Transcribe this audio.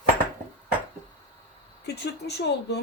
Küçültmüş olduğum